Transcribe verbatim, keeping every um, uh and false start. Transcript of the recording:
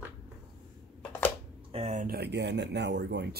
And again, now we're going